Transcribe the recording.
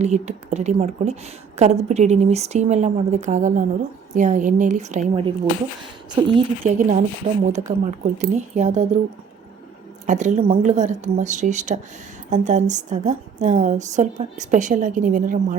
ಹಿಟ್ಟು ರೆಡಿ ಮಾಡ್ಕೊಳ್ಳಿ, ಕರೆದ್ಬಿಟ್ಟಿಡಿ. ನಿಮಗೆ ಸ್ಟೀಮೆಲ್ಲ ಮಾಡೋದಕ್ಕಾಗಲ್ಲ ಅನ್ನೋರು ಎಣ್ಣೆಯಲ್ಲಿ ಫ್ರೈ ಮಾಡಿಡ್ಬೋದು. ಸೊ ಈ ರೀತಿಯಾಗಿ ನಾನು ಕೂಡ ಮೋದಕ ಮಾಡ್ಕೊಳ್ತೀನಿ. ಯಾವುದಾದ್ರೂ ಅದರಲ್ಲೂ ಮಂಗಳವಾರ ತುಂಬ ಶ್ರೇಷ್ಠ ಅಂತ ಅನ್ನಿಸ್ದಾಗ ಸ್ವಲ್ಪ ಸ್ಪೆಷಲಾಗಿ ನೀವೇನಾರು.